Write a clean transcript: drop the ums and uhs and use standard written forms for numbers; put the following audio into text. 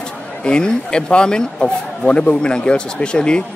in empowerment of vulnerable women and girls especially.